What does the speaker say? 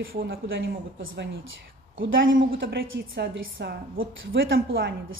Телефона, куда они могут позвонить, куда они могут обратиться, адреса. Вот в этом плане.